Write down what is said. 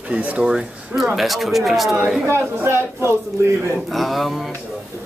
P story? Best Coach P story. You guys was that close to leaving.